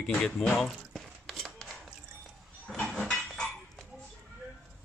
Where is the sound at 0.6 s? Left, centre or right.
Centre.